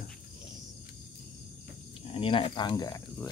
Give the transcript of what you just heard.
Nah, ini naik tangga.